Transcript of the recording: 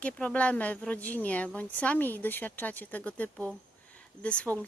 Problemy w rodzinie, bądź sami doświadczacie tego typu dysfunkcji.